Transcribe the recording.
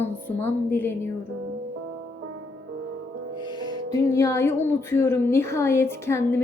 Pansuman dileniyorum. Dünyayı unutuyorum, nihayet kendimi.